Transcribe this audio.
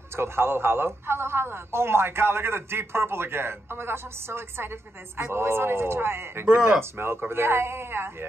It's called Halo Halo. Halo Halo. Oh my god, look at the deep purple again. Oh my gosh, I'm so excited for this. I've always wanted to try it. And condensed milk over there. Yeah.